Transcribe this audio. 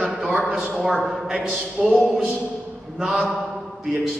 That darkness, or expose, not be exposed.